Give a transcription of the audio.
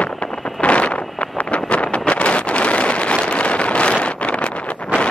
(no speech)